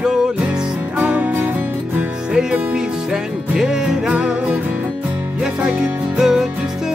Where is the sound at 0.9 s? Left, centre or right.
Right.